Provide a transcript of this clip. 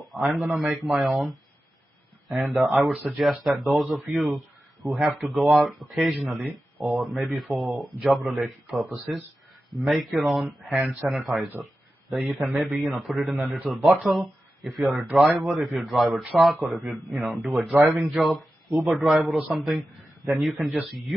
I'm going to make my own, and I would suggest that those of you who have to go out occasionally or maybe for job related purposes, make your own hand sanitizer that you can maybe put it in a little bottle. If you're a driver, if you drive a truck, or if you do a driving job, Uber driver or something, then you can just